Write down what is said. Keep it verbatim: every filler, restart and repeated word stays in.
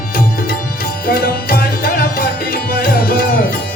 Kadam Panchal Patil Parab.